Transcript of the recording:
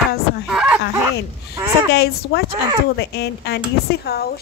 Has a hen. So guys, watch until the end and you see how.